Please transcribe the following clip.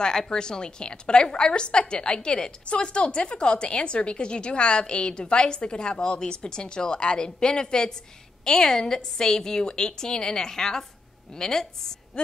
I personally can't, but I respect it. I get it. So it's still difficult to answer because you do have a device that could have all these potential added benefits and save you 18 and a half minutes. The